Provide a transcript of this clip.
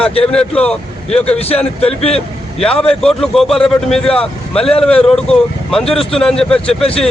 Cabinet లో ఈ యొక్క విషయాన్ని తెలిపి 50 కోట్లు గోపాలరావుపేట మీదుగా మల్యాలవై రోడ్డుకు మంజూరిస్తున్నానని చెప్పేసి.